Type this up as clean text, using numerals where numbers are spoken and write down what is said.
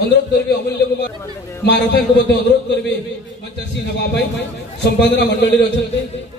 ଅନୁରୋଧ କରିବି ଅମୂଲ୍ୟ କୁମାର ମହାରଥାଙ୍କୁ ମଧ୍ୟ ଅନୁରୋଧ କରିବି ମଞ୍ଚାସୀନ ହେବା ପାଇଁ, ସମ୍ପାଦନା ମଣ୍ଡଳୀରେ ଅଛନ୍ତି।